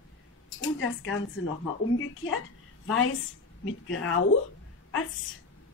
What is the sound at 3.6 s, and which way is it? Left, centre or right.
Speech, left.